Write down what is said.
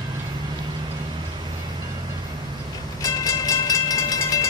(no speech)